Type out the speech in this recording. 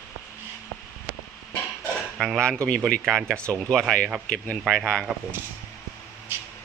ทางร้านก็มีบริการจัดส่งทั่วไทยครับ เก็บเงินปลายทางครับผม